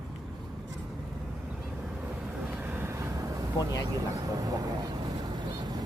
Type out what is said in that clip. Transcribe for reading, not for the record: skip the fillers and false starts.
พวกเนี้ยยืนหลังตรงบอกเลย